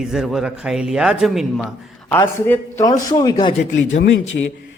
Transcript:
Reserve રખાયેલી આ જમીનમાં આશરે 300 વીઘા જેટલી જમીન છે.